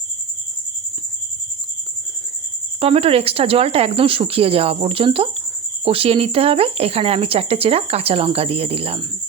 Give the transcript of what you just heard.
টমেটোর এক্সট্রা জলটা একদম শুকিয়ে যাওয়া পর্যন্ত কষিয়ে নিতে হবে। এখানে আমি 4টে চেরা কাঁচা লঙ্কা দিয়ে দিলাম।